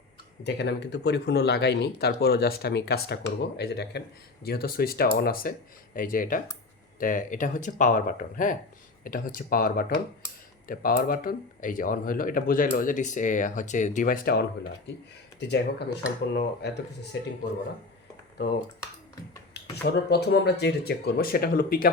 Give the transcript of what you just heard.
দেখেন আমি কিন্তু পরিপূর্ণ লাগাইনি, তারপরও জাস্ট আমি কাজটা করব। এই যে দেখেন, যেহেতু সুইচটা অন আছে, এই যে এটা, এটা হচ্ছে পাওয়ার বাটন। হ্যাঁ, এটা হচ্ছে পাওয়ার বাটন। তো পাওয়ার বাটন এই যে অন হইলো, এটা বোঝাইলো যে হচ্ছে ডিভাইসটা অন হলো আর কি। তো যাই হোক, আমি সম্পূর্ণ এত কিছু সেটিং করবো না। তো সর্বপ্রথম আমরা যেটা চেক করবো সেটা হলো পিক।